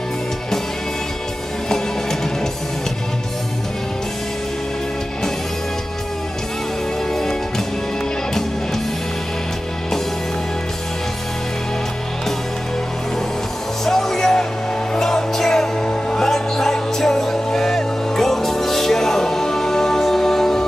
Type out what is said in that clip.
So you thought you might like to go to the show.